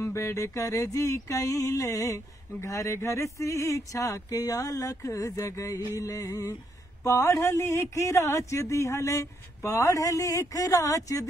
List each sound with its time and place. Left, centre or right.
0.0 s mantra: left